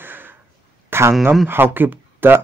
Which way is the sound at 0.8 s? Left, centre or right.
Right.